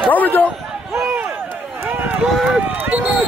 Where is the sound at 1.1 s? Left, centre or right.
Right.